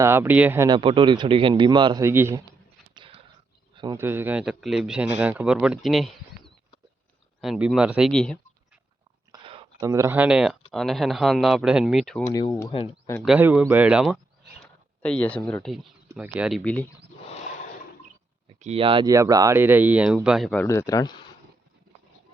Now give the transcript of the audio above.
આપણી હે ને પટોરી થોડીક એને બીમાર થઈ ગઈ છે. શું થયું છે, કાંઈ તકલીફ છે ને કાંઈ ખબર પડતી નહીં, અને બીમાર થઈ ગઈ છે. તો મિત્રો હે ને આને હે ને હાન આપણે હે ને મીઠું ને એવું હે ને ગયું હોય બરડામાં થઈ જશે મિત્રો ઠીક. બાકી આરી બીલી બાકી આ જે આપણે આડી રહી અહીં ઊભા છે પાડું ત્રણ.